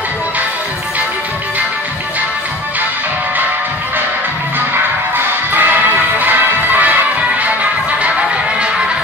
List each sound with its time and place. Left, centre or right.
5.1 s music: right